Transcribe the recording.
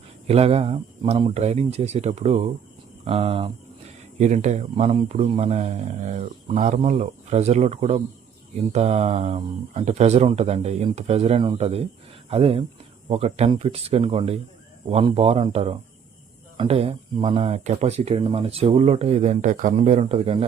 ఇలాగా మనం డ్రైనింగ్ చేసేటప్పుడు ఏంటంటే మనం ఇప్పుడు మన నార్మల్ ప్రెషర్లో కూడా ఇంత అంటే ప్రెషర్ ఉంటుందండి, ఇంత ప్రెషర్ అని ఉంటుంది. అదే ఒక 10 ఫీట్స్కి అనుకోండి 1 బార్ అంటారు. అంటే మన కెపాసిటీ అండి, మన చెవుల్లో ఇదంటే కర్ణబేరు ఉంటుంది కండి.